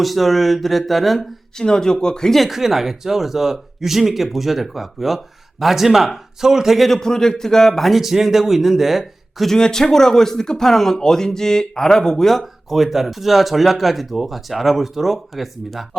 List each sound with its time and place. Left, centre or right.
0.0 s speech: centre
1.5 s speech: centre
2.3 s speech: centre
6.7 s speech: centre
7.0 s speech: centre
9.5 s speech: centre